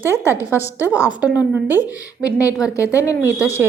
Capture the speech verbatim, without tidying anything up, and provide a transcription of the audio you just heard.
Thirty first afternoon నుండి mid night వరకు అయితే నేను మీతో షేర్.